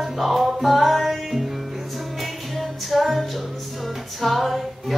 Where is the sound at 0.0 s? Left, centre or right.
Centre.